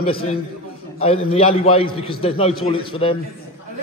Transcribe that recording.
Wrestling in the alleyways because there's no toilets for them.